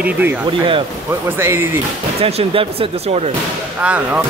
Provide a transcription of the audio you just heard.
ADD. What do you have? What's the ADD? Attention deficit disorder. I don't know.